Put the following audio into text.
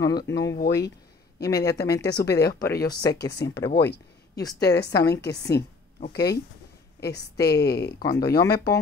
No voy inmediatamente a sus videos, pero yo sé que siempre voy. Y ustedes saben que sí, ¿ok? Cuando yo me pongo